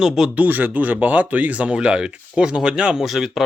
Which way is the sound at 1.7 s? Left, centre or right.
Right.